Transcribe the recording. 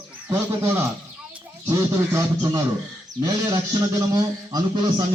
కొరకు కూడా చేతులు చాపుచున్నారు. నేడే రక్షణ దినము, అనుకూల.